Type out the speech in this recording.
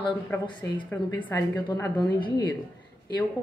Falando pra vocês, pra não pensarem que eu tô nadando em dinheiro. Eu